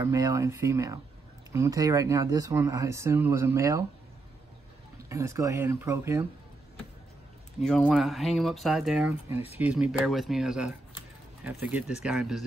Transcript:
Male and female. I'm gonna tell you right now, this one I assumed was a male. And let's go ahead and probe him. You're gonna wanna hang him upside down, and excuse me, bear with me as I have to get this guy in position.